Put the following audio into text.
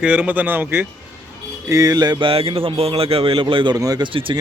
കയറുമ്പോൾ തന്നെ നമുക്ക് ഈ ബാഗിന്റെ സംഭവങ്ങളൊക്കെ അവൈലബിൾ ആയി തുടങ്ങും. അതൊക്കെ സ്റ്റിച്ചിങ്ങിന്.